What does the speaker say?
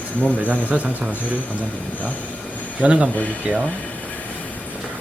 전문 매장에서 장착하시기를 권장드립니다. 여는 거 한번 보여줄게요.